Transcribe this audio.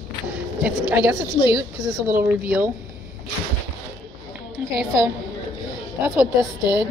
I guess it's cute because it's a little reveal. Okay, so that's what this did.